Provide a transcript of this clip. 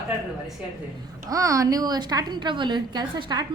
ಹಾಂ, ನೀವು starting trouble, ಕೆಲಸ ಸ್ಟಾರ್ಟ್.